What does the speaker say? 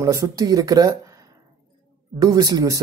நம்மளை சுற்றி இருக்கிற டூ விசில்.